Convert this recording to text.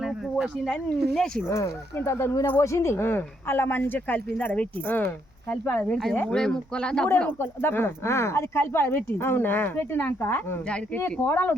ఉప్పు పోసింది, అన్ని వేసింది, ఇంత నూనె పోసింది, అలా మంచిగా కలిపింది, ఆడ పెట్టింది. కలిపి ఆడ పెడితే మూడే ముక్కలు దప్పుడు అది కలిపి ఆడ పెట్టింది. పెట్టినాక ఈ కోడలు.